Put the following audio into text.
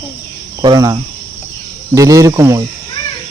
করে না। ডেলি এরকম হয়।